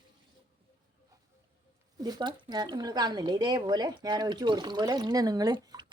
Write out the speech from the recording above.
ഇതിപ്പോൾ നിങ്ങൾ കാണുന്നില്ലേ, ഇതേപോലെ ഞാൻ ഒഴിച്ചു കൊടുക്കുമ്പോൾ തന്നെ നിങ്ങൾ.